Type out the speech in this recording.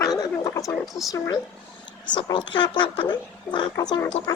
পারেন, এখন তো কচুরমুখীর সময়। আশা করি খারাপ লাগবে না। যারা কচুরমুখী।